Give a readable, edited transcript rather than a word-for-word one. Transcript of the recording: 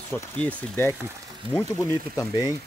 Isso aqui, esse deck muito bonito também.